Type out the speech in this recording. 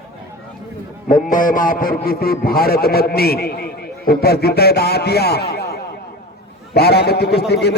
मुंबई महापौर केसरी भारत मदनी उपस्थित आहेत. आत या. बारामती कुस्ती केंद्र.